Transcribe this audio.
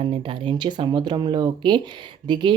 ధరించి సముద్రంలోకి దిగి.